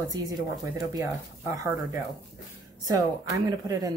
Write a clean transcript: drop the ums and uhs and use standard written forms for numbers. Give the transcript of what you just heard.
It's easy to work with. It'll be a harder dough. So I'm going to put it in.